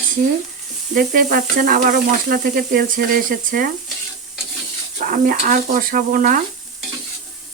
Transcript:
দেখতেই পাচ্ছেন আবারও মশলা থেকে তেল ছেড়ে এসেছে। আমি আর কষাবো না।